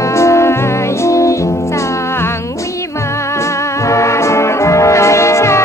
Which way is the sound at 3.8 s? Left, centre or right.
Left.